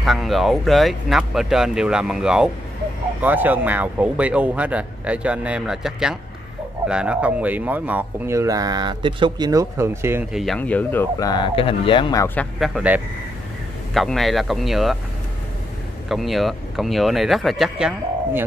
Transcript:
Thân gỗ, đế, nắp ở trên đều làm bằng gỗ, có sơn màu phủ PU hết rồi để cho anh em là chắc chắn là nó không bị mối mọt, cũng như là tiếp xúc với nước thường xuyên thì vẫn giữ được là cái hình dáng màu sắc rất là đẹp. Cọng này là cọng nhựa, cọng nhựa này rất là chắc chắn. Những